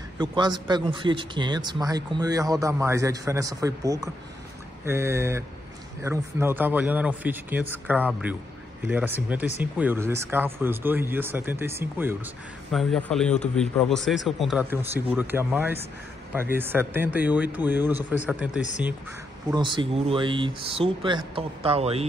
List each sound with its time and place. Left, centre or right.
0.2 s a man's voice: centre
19.5 s a man's voice: centre